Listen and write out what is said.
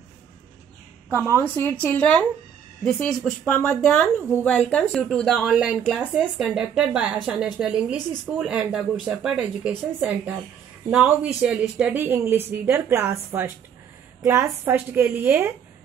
Come on, sweet children. This is Pushpa Madhyan who welcomes you to the online classes conducted by Asha National English School and the Good Shepherd Education Center. Now we shall study English Reader class first. Class first के लिए।